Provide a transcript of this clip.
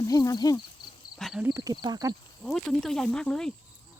ำแห้งน้ำแห้ง ไปเรารีบไปเก็บปลากัน โอ้ยตัวนี้ตัวใหญ่มากเลย